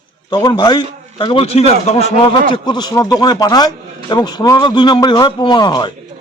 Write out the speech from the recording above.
তখন ভাই তাকে বলে ঠিক আছে, তখন সোনাটা চেক করতে সোনার দোকানে পাঠায় এবং সোনাটা 2 নম্বরই ভাবে প্রমাণ হয়।